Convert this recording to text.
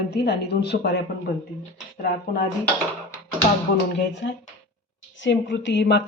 बनतील आणि दोन सुपाऱ्या पण बनतील. तर आपण आधी पाक बनवून घ्यायचा आहे. सेम कृती ही.